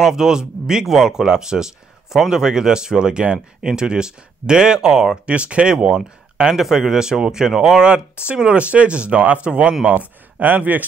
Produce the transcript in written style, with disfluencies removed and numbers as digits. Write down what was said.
Of those big wall collapses from the Fagradalsfjall again into this. They are, this K1 and the Fagradalsfjall volcano are at similar stages now after 1 month, and we